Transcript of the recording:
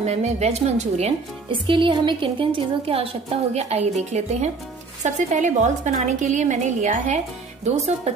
MMA veg Manchurian. इसके लिए हमें किन किन चीजों की आवश्यकता होगी, आइए देख लेते हैं। सबसे पहले बॉल्स बनाने के लिए मैंने लिया है 225